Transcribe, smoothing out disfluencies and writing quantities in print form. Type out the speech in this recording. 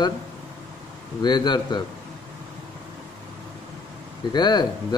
Weather तक, ठीक है।